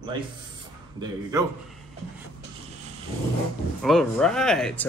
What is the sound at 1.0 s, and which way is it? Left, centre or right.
Speech, centre.